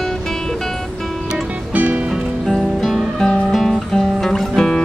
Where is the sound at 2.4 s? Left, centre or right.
Centre.